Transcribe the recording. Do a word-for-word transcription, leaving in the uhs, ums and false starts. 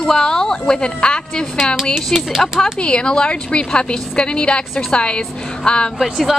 Well with an active family. She's a puppy and a large breed puppy. She's gonna need exercise, um, but she's